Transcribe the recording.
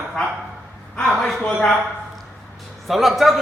ครับมาอีกตัวครับ สำหรับเจ้าตัว